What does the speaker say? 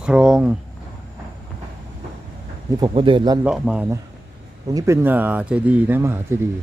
คลอง นี่ผมก็เดินลัดเลาะมานะ ตรงนี้เป็นเจดีย์นะมหาเจดีย์